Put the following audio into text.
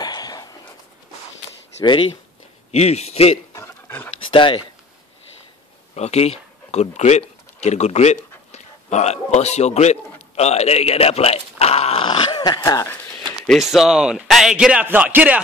Ready? You sit. Stay. Rocky, good grip. Get a good grip. Alright, boss your grip. Alright, there you go, now play. Ah, it's on. Hey, get out the get out.